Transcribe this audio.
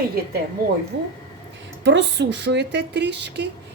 Миєте мойву, просушуєте трішки.